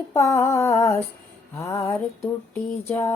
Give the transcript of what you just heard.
Pass, હાર તૂટી જાય.